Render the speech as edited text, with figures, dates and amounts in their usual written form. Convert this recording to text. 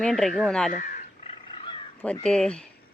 मेंढरं घेऊन आलो, पण ते.